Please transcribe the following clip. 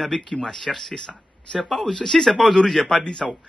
Qui m'a cherché ça. C'est pas, si c'est pas aujourd'hui, j'ai pas dit ça.